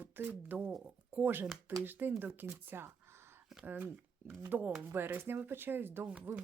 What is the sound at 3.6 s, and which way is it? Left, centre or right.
Speech, right.